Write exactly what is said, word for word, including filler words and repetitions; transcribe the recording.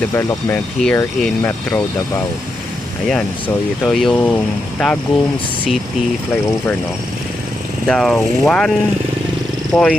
Development here in Metro Davao. Ayan, so ito yung Tagum City Flyover, no? The one point